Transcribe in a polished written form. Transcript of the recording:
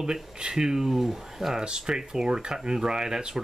Bit too straightforward, cut and dry, that sort.